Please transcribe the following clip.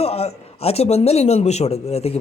ಆಚೆ ಬಂದಮೇಲೆ ಇನ್ನೊಂದು ಬುಷ್ ಹೊಡೆದು ತೆಗಿ.